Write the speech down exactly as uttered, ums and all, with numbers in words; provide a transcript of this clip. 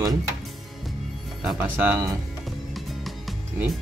Kita pasang ini.